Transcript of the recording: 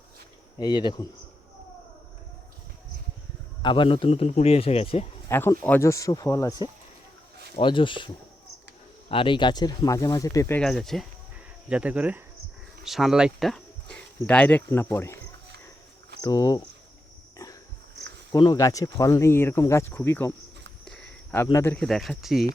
এই যে দেখুন, আবার নতুন নতুন কুড়ি এসে গেছে। এখন অজস্র ফল আছে, অজস্র। আর এই গাছের মাঝে মাঝে পেঁপে গাছ আছে, যাতে করে সানলাইটটা ডাইরেক্ট না পড়ে। তো কোনো গাছে ফল নেই এরকম গাছ খুবই কম। আপনাদেরকে দেখাচ্ছি।